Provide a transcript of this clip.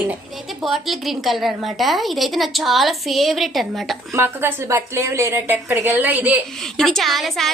ఇదైతే bottle green colour అనమాట. ఇదైతే నాకు చాలా ఫేవరెట్ అనమాట. మా అక్కకు అసలు బట్టలు ఏమి లేనట్టు ఎక్కడికి వెళ్ళినా ఇదే. ఇది చాలా సార్లు.